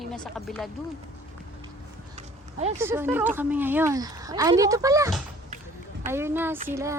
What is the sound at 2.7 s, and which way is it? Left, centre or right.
Speech, centre.